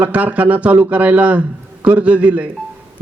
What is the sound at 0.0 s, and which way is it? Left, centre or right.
A man's voice, right.